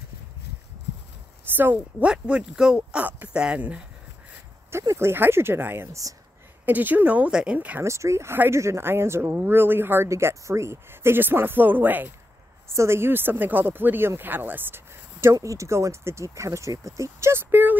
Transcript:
So what would go up then? Technically hydrogen ions. And did you know that in chemistry, hydrogen ions are really hard to get free? They just want to float away. So they use something called a palladium catalyst. Don't need to go into the deep chemistry, but they just barely